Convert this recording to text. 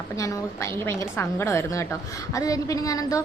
അപ്പം ഞാൻ എനിക്ക് ഭയങ്കര സങ്കടമായിരുന്നു കേട്ടോ. അത് കഴിഞ്ഞ് പിന്നെ ഞാനെന്തോ.